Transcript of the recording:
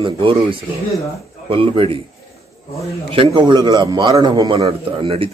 ಗೌರವಿಸರು, ಕೊಲ್ಲಬೇಡಿ. ಶಂಖಹುಳುಗಳ ಮಾರಣ ಹೋಮ ನಡೀತಾ.